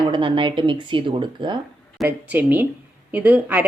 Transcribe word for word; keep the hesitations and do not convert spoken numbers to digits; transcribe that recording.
കൂടെ നന്നായിട്ട് മിക്സ് ചെയ്ത് കൊടുക്കുക. ചെമ്മീൻ ഇത് അര.